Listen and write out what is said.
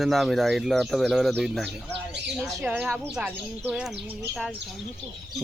ના મીરા, એટલે તો વહેલા વહેલા ધોઈ જ નાખ્યા. એને શિયાળે આબુ ગાલીને ધોયા ને હું એ તાર મૂકું.